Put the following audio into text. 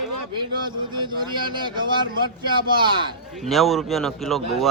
ભીંડો, દૂધી, દુરિયા ને ગવાર, મરચા બાર. 90 રૂપિયાનો કિલો ગવાર.